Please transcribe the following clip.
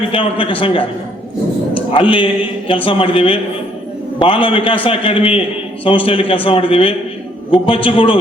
ವಿದ್ಯಾವರ್ಧಕ ಸಂಘ ಅಲ್ಲಿ ಕೆಲಸ ಮಾಡಿದ್ದೀವಿ. ಬಾಲ ವಿಕಾಸ ಅಕಾಡೆಮಿ ಸಂಸ್ಥೆಯಲ್ಲಿ ಕೆಲಸ ಮಾಡಿದ್ದೀವಿ. ಗುಬ್ಬಚ್ಚಿಗೂಡು.